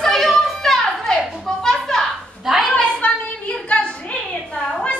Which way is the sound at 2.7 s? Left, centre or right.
Left.